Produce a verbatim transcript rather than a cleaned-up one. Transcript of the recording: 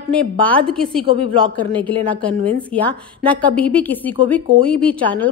अपने बाद किसी को भी व्लॉग करने के लिए ना कन्विंस किया, ना कभी भी किसी को भी कोई भी चैनल।